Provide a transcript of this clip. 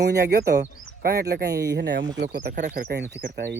હું અહીંયા ગયો તો કાંઈ એટલે કંઈ છે ને, અમુક લોકો તો ખરેખર કંઈ નથી કરતા.